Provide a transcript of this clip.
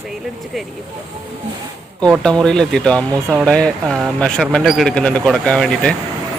വെയിലടിച്ച് കരിയും. കോട്ടമുറിയിൽ എത്തിട്ടോ. അമ്മൂസ് അവിടെ മെഷർമെന്റ് ഒക്കെ എടുക്കുന്നുണ്ട് കൊടുക്കാൻ വേണ്ടിയിട്ട്.